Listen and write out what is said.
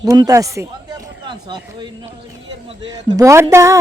বুনতাছে। বর্দা।